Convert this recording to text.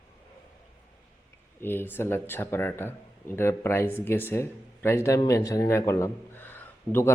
এই হচ্ছে লাচ্ছা পরাঠা, এটার প্রাইস গেছে, প্রাইসটা আমি মেনশনই না করলাম। দোকান।